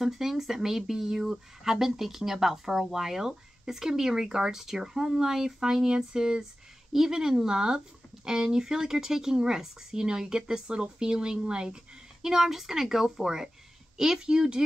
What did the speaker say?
Some things that maybe you have been thinking about for a while. This can be in regards to your home life, finances, even in love, and you feel like you're taking risks. You know, you get this little feeling like, you know, I'm just going to go for it. If you do,